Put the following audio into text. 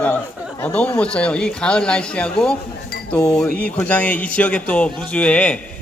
너무 멋져요. 이 가을 날씨하고 또 이 고장의 이 지역의 또 무주에.